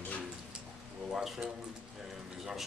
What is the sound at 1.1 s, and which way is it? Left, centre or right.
Speech, centre.